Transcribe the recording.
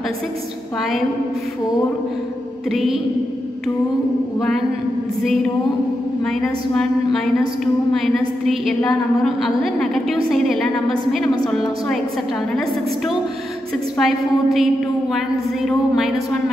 அப்போ 6 5 4 3 2 1 0 -1 -2 -3 எல்லா நம்பரும், அதாவது நெகட்டிவ் சைடு எல்லா நம்பர்ஸுமே நம்ம சொல்லலாம். So extra. அதனால் 6 2 6 5 4 3 2 1 0 -1.